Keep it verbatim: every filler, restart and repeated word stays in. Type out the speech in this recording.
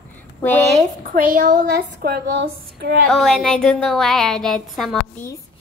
With, with Crayola Scribble Scrubby. Oh, and I don't know why I added some of these.